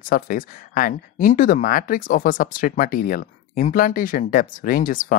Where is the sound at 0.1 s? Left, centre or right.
Left.